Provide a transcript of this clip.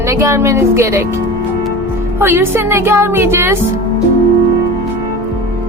Gelmeniz gerek. Hayır, seninle gelmeyeceğiz.